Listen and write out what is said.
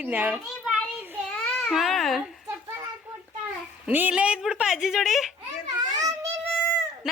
ಹಾ, ನೀ ಇಲ್ಲೇ ಇದ್ಬಿಡಪ್ಪ ಅಜ್ಜಿ ಜೋಡಿ.